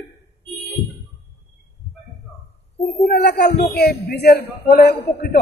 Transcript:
কোন কোন এলাকার লোক এই ব্রিজের ফলে উপকৃত?